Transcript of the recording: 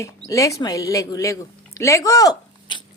లే స్మైల్, లేగు లేగు లేగు.